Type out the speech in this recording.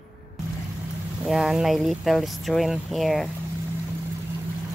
Yan, my little stream here.